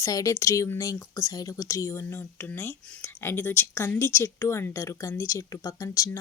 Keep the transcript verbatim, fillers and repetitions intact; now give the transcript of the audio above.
సైడే త్రీ ఉన్నాయి, ఇంకొక సైడ్ ఒక త్రీ ఉన్నట్టున్నాయి. అండ్ ఇది వచ్చి కంది చెట్టు అంటారు. కంది చెట్టు పక్కన చిన్న.